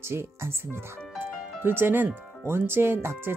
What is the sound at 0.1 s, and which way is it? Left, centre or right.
Speech, right.